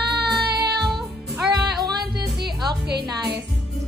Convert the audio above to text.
Alright, 1, 2, 3. Okay, nice.